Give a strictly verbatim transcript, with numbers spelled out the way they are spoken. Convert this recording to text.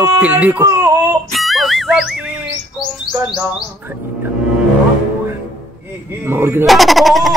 Pildi ko. Basta di kong kana. Maorgani.